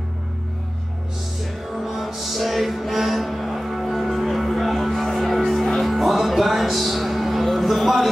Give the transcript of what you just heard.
Safe man on the banks of the muddy.